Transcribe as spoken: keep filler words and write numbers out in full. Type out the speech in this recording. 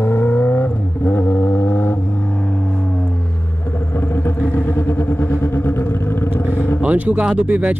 Onde que o carro do Pivete